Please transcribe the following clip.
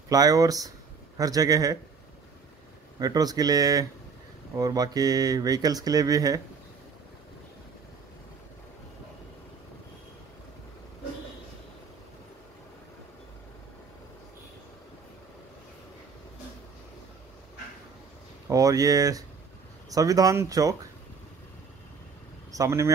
Flyovers हर जगह है, metros के लिए और बाकी व्हीकल्स के लिए भी है। और ये संविधान चौक सामने में।